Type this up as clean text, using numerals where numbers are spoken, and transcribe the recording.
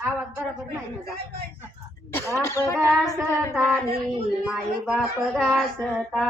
आवाज बरोबर नाही माझा. बाप गासतानी माई बाप गासता.